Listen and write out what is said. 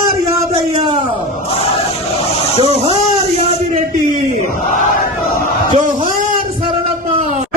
Yadaiah, Johar Yadireddy, Johar Saralamma.